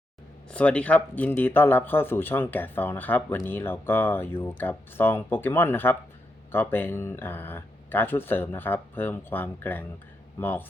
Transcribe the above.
สวัสดีครับ ยินดีต้อนรับเข้าสู่ช่องแกะซองนะครับ วันนี้เราก็อยู่กับซองโปเกมอนนะครับ ก็เป็น การ์ดชุดเสริมนะครับ เพิ่มความแกร่งหมอก